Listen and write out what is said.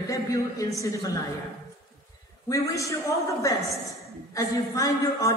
Debut in Cinemalaya. We wish you all the best as you find your audience.